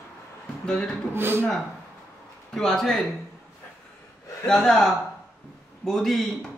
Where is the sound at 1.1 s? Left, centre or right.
Right.